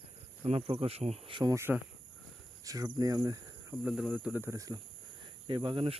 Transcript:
নানা প্রকার সমস্যা সেসব নিয়ে আমি আপনাদের মধ্যে তুলে ধরেছিলাম। এই বাগানের।